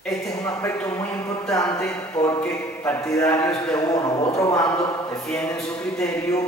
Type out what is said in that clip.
Este es un aspecto muy importante porque partidarios de uno u otro bando defienden su criterio.